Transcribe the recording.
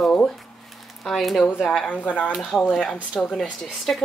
I know that I'm going to unhaul it. I'm still going to do sticker.